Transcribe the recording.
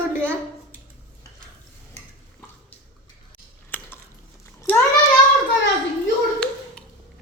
ഞാൻ കൊടുക്കാം, ഈ കൊടുക്കും.